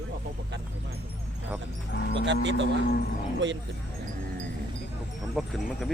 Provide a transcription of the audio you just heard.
เขาประกันเขามา ครับ ประกันติดแต่ว่าบ่เห็นขึ้น มันบ่ขึ้นมันก็มี